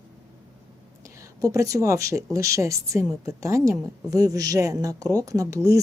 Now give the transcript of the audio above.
Попрацювавши лише з цими питаннями, ви вже на крок наблизилися.